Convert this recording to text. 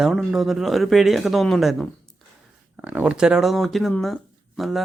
ഉണ്ടോ എന്നൊരു പേടിയൊക്കെ തോന്നുന്നുണ്ടായിരുന്നു. അങ്ങനെ കുറച്ച് നേരം അവിടെ നോക്കി നിന്ന് നല്ല.